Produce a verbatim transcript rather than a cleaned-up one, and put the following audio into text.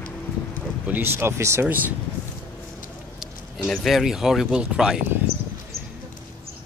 Or police officers in a very horrible crime.